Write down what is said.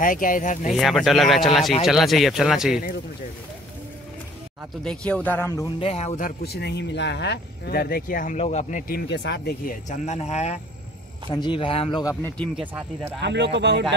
है क्या इधर? नहीं, यहाँ पर डर लग रहा है, चलना चाहिए, चलना चाहिए, अब चलना चाहिए। हाँ तो देखिए उधर हम ढूंढे हैं, उधर कुछ नहीं मिला है। इधर देखिए हम लोग अपने टीम के साथ, देखिए चंदन है, संजीव है, हम लोग अपने टीम के साथ इधर हम लोग को बहुत।